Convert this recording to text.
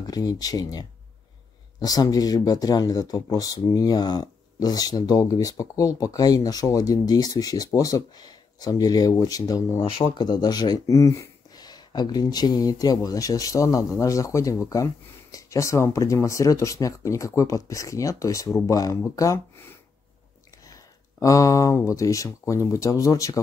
Ограничения. На самом деле, ребят, реально этот вопрос меня достаточно долго беспокоил, пока я не нашел один действующий способ. На самом деле, я его очень давно нашел, когда даже ограничения не требовал. Значит, что надо? Наш заходим в ВК. Сейчас я вам продемонстрирую то, что у меня никакой подписки нет, то есть врубаем ВК. Вот ищем какой-нибудь обзорчик.